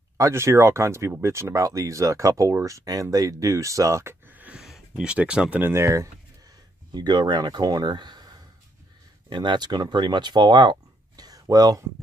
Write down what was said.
I just hear all kinds of people bitching about these cup holders, and they do suck. You stick something in there, you go around a corner, and that's going to pretty much fall out. Well,